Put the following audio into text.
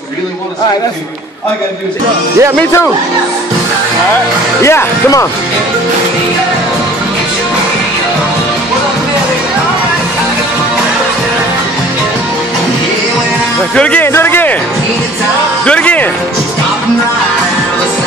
Really want to all right, all you gotta do is. Yeah, me too. All right. Yeah, come on. Do it again, do it again. Do it again.